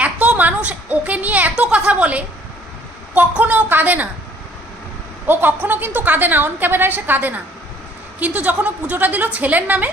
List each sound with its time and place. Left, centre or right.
0.0 s a sound: centre
3.2 s a woman's voice: centre
5.2 s a woman's voice: right